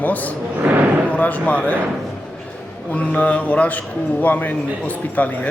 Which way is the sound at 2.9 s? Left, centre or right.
Left.